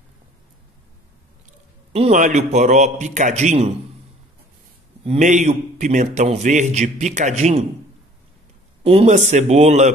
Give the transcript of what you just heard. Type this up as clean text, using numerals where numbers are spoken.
Um alho poró picadinho, meio pimentão verde picadinho, uma cebola